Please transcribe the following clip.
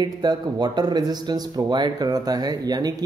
तक water resistance provide कराता है, यानी कि।